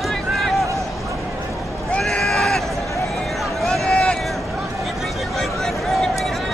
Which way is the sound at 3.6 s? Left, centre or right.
Centre.